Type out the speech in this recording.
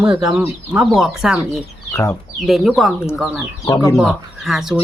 มื้อก็มาบอกซ้ำอีก ครับ เด่นอยู่กองหินกองนั้น กองหิน ก็บอก 50